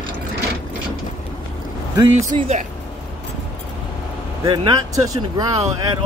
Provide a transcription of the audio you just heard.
Do you see that? They're not touching the ground at